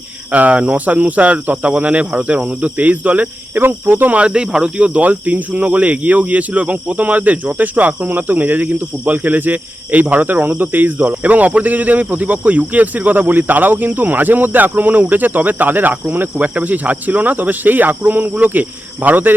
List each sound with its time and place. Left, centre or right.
0.3 s speech: right